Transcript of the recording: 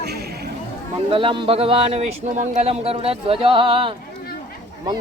મંગલમ ભગવાન વિષ્ણુ, મંગલમ ગરુડધ્વજ.